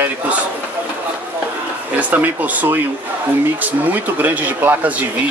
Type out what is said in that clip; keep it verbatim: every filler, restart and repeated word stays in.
Eles também possuem um mix muito grande de placas de vídeo.